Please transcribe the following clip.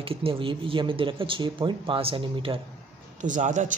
कितने हुई, ये हमें दे रखा है 6.5 सेंटीमीटर। तो ज़्यादा।